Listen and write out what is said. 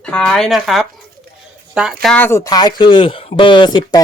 ท้ายนะครับ ตะกร้าสุดท้ายคือเบอร์